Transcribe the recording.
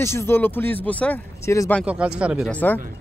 500 dollar pulingiz bo'lsa, через bank orqali chiqarib berasiz, a?